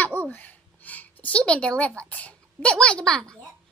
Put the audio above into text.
Ooh, she been delivered. That one your mama. Yep.